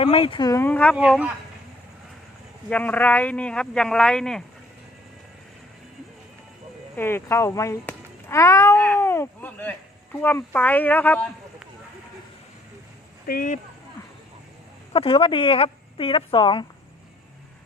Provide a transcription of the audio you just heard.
ไม่ถึงครับผม อย่างไรนี่ครับ อย่างไรนี่ เอเข้าไม่เอ้า ท่วมเลย ท่วมไปแล้วครับ ตี ก็ถือว่าดีครับ ตีรับสอง